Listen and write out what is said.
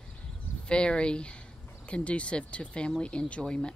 Very conducive to family enjoyment.